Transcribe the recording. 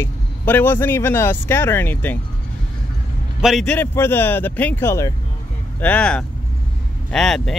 But it wasn't even a scat or anything. But he did it for the paint color. Okay. Yeah. Ah, dang.